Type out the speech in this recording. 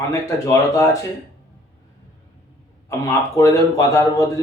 অনেকটা জড়তা আছে, মাফ করে দেবেন কথার মধ্যে।